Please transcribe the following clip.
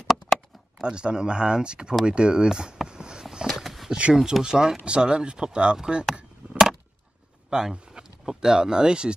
I just done it with my hands. You could probably do it with a trim tool or something. So let me just pop that out quick. Bang. Pop that out. Now this is